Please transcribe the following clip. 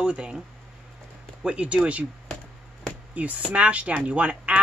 Clothing, what you do is you smash down. You want to